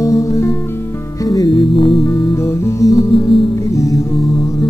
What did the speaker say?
En el mundo interior.